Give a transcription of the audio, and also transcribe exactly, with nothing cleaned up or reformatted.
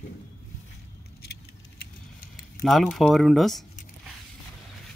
నాలుగు power Windows.